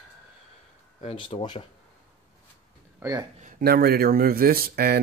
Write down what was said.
And just a washer. Okay, now I'm ready to remove this and